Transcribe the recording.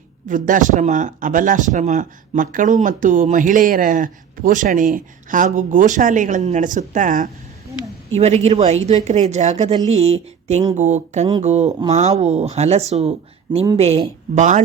ವೃದ್ಧಾಶ್ರಮ, ಅಬಲಾಶ್ರಮ, ಮಕ್ಕಳು ಮತ್ತು ಮಹಿಳೆಯರ ಪೋಷಣೆ ಹಾಗೂ ಗೋಶಾಲೆಗಳನ್ನು ನಡೆಸುತ್ತಾ ಇವರಿಗಿರುವ 5 ಎಕರೆ ಜಾಗದಲ್ಲಿ ತೆಂಗು, ಕಂಗು, ಮಾವು, ಹಲಸು, ನಿಂಬೆ, ಬಾಳೆ.